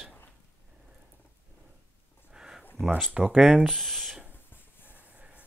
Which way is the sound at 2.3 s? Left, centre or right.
Centre.